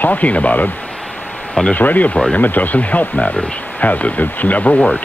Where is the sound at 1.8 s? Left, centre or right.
Left.